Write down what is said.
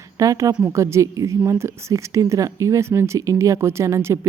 Doctor of Mukherjee ఈ month 16th US నుంచి ఇండియాకు వచ్చానని చెప్పి.